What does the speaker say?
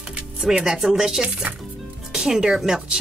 So we have that delicious Kinder milk.